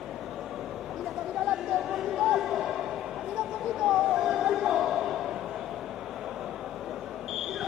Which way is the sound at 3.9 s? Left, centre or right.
Centre.